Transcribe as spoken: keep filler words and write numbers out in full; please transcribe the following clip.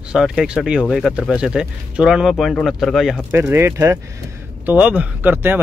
साठ के इकसठ ही हो गए, इकहत्तर पैसे थे, चौरानवे पॉइंट उनहत्तर का यहाँ पे रेट है। तो अब करते हैं।